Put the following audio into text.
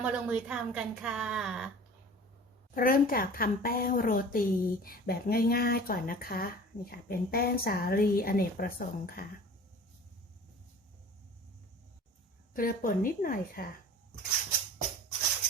มาลงมือทำกันค่ะ เริ่มจากทำแป้งโรตีแบบง่ายๆก่อนนะคะ นี่ค่ะ เป็นแป้งสาลีอเนกประสงค์ค่ะ เกลือป่นนิดหน่อยค่ะ